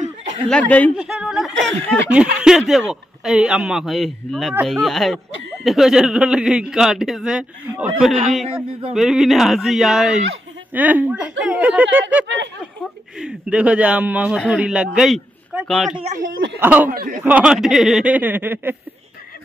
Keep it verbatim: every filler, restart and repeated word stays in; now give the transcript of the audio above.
लग गई। ये देखो ए अम्मा को ए लग गई यार, देखो जो रुल गई कांटे से और फिर भी फिर भी नहीं हंसी यार। देखो जा अम्मा को थोड़ी लग गई कांटे, आओ कांटे।